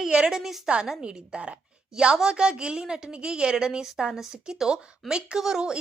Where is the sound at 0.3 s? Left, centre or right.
Centre.